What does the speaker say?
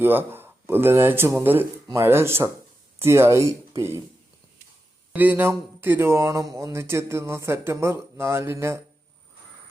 ബുധനാഴ്ച മുതൽ മഴ ശക്തിയായി പെയ്യും. ദിനം തിരുവോണം ഒന്നിച്ചെത്തുന്ന സെപ്റ്റംബർ 4-ന്.